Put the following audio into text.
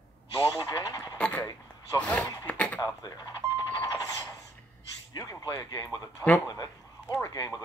Normal game? Okay, so how many people out there? You can play a game with a time limit or a game with a